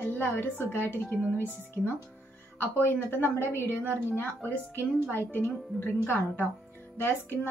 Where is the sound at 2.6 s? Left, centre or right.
Left.